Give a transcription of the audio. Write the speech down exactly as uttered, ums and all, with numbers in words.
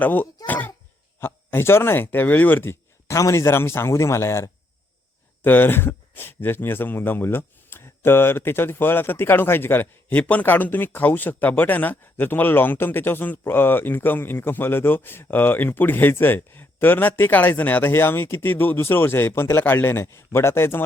हा, ह्याच्यावर नाही, त्या वेळीवरती. थांब आणि जरा मी सांगू दे मला यार. तर जस्ट मी असं मुद्दाम बोललो. तर त्याच्यावरती फळ लागतात, ती काढून खायची. कारण हे पण काढून तुम्ही खाऊ शकता, बट आहे ना, जर तुम्हाला लाँग टर्म त्याच्यापासून इन्कम इन्कम मला तो इनपुट घ्यायचं आहे तर ना ते काढायचं नाही. आता हे आम्ही किती दो दुसरं वर्ष आहे, पण त्याला काढलं नाही. बट आता याचं मला.